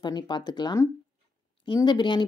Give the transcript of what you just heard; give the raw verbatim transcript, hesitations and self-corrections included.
பண்ணி பார்த்துக்கலாம். இந்த பிரியாணி.